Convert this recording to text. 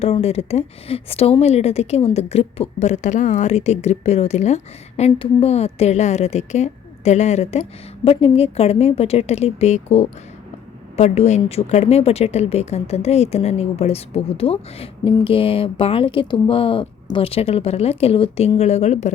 Round ಇರುತ್ತೆ. Stove ಮೇಲೆ ಇಡೋದಕ್ಕೆ ಒಂದು ಗ್ರಿಪ್ ಬರುತ್ತಲ್ಲ, ಆ ರೀತಿ ಗ್ರಿಪ್ ಇರೋದಿಲ್ಲ. ಆ್ಯಂಡ್ ತುಂಬ ತೆಳ ಇರುತ್ತೆ. ಬಟ್ ನಿಮಗೆ ಕಡಿಮೆ ಬಜೆಟಲ್ಲಿ ಬೇಕು, ಪಡ್ಡು ಹೆಂಚು ಕಡಿಮೆ ಬಜೆಟಲ್ಲಿ ಬೇಕಂತಂದರೆ ಇದನ್ನು ನೀವು ಬಳಸಬಹುದು. ನಿಮಗೆ ಬಾಳಿಕೆ ತುಂಬ ವರ್ಷಗಳು ಬರಲ್ಲ, ಕೆಲವು ತಿಂಗಳುಗಳು ಬರುತ್ತೆ.